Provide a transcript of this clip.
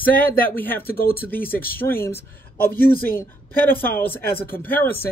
Sad that we have to go to these extremes of using pedophiles as a comparison.